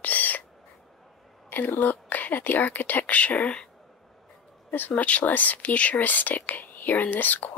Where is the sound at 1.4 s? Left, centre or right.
Left.